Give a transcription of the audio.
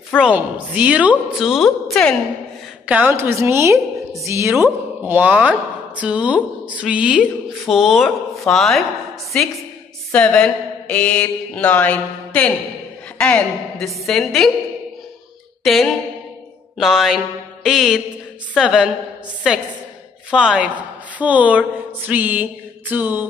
From 0 to 10. Count with me. 0, 1, 2, 3, 4, 5, 6, 7, 8, 9, 10. And descending. 10, 9, 8, 7, 6, 5, 4, 3, 2.